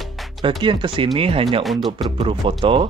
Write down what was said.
Bagi yang kesini hanya untuk berburu foto,